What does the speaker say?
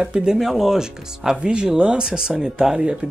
epidemiológicas. A vigilância sanitária e